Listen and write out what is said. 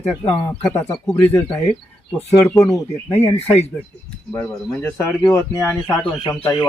त्या खताचा खूप रिझल्ट आहे. तो सड पण होत येत नाही आणि साईज भेटते. बरोबर, म्हणजे सड बी होत नाही आणि साठवण क्षमताही.